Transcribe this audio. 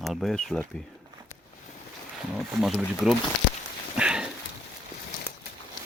Albo jeszcze lepiej. No to może być grub.